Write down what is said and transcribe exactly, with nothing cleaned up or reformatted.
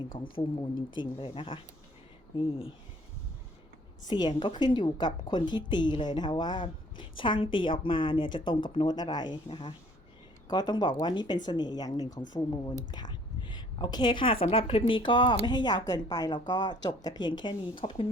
ของ Full Moon จริง ๆ เลยนะคะ นี่ เสียงก็ขึ้นอยู่กับคนที่ตีเลยนะคะว่าช่างตีออกมาเนี่ยจะตรงกับโน้ตอะไรนะคะ ก็ต้องบอกว่านี่เป็นเสน่ห์อย่างหนึ่งของ Full Moon ค่ะ โอเคค่ะสำหรับคลิปนี้ก็ไม่ให้ยาวเกินไปแล้วก็จบแต่เพียงแค่นี้ขอบคุณ